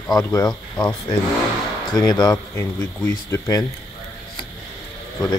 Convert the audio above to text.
Hardware off and clean it up and regrease the pan so they